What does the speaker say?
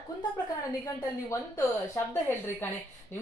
ಕುಂದಾಪುರ ಕನ್ನಡ ನಿಘಂಟಲ್ಲಿ ನೀವು ಒಂದು ಶಬ್ದ ಹೇಳ್ರಿ ಕಣೆ. ನೀವು.